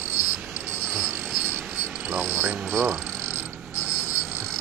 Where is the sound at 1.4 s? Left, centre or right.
Centre.